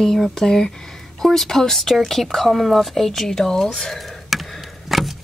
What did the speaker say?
Up there. Horse poster, Keep Calm and Love AG Dolls.